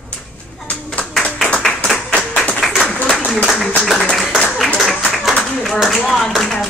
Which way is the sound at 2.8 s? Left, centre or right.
Left.